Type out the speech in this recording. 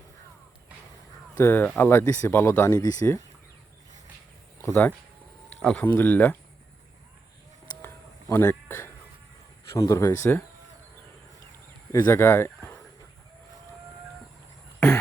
তো আল্লাহ দিছে, ভালো দানি দিছে খোদায়, আলহামদুলিল্লাহ অনেক সুন্দর হয়েছে। এই জায়গায়।